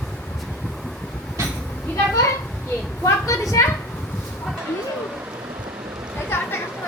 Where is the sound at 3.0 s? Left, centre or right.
Left.